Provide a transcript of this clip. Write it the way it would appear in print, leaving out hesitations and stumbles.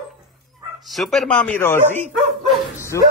Super Mami Rosie.